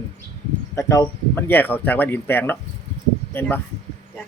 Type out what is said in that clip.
แต่เก่ามันแยกออกจากบ้านอินแปงเนาะ แม่นบ่ จ้ะ